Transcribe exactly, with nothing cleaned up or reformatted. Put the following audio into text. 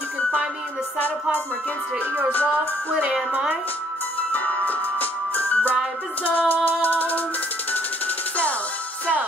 You can find me in the cytoplasm or against the E R's wall. What am I? Ribosome. Cell, cell.